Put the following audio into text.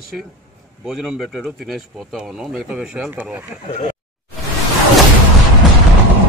భోజనం పెట్టాడు, తినేసి పోతా ఉన్నాం. మిగతా విషయాలు తర్వాత.